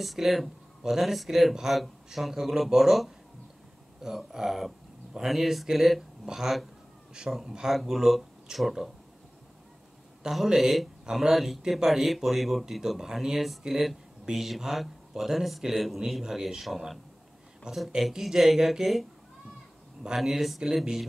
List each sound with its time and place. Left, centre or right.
0.0 s speech: centre
10.2 s speech: centre
20.2 s speech: centre